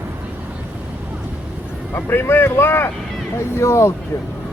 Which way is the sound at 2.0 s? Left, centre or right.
Left.